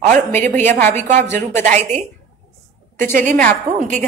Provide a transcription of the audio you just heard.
और मेरे भैया भाभी को आप जरूर बधाई दें। तो चलिए मैं आपको उनके घर।